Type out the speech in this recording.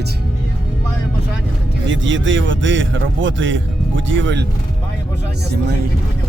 І має бажання таке. Від їди, води, роботи, будівель. Має бажання сімей. служити людям.